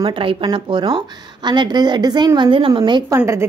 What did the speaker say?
Try பண்ண போகிறோம். அந்த டிசைன் வந்து நம்ம மேக் பண்ணுறதுக்கு.